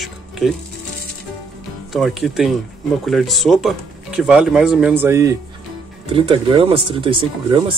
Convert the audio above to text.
Ok? Então aqui tem uma colher de sopa, que vale mais ou menos aí 30 gramas, 35 gramas.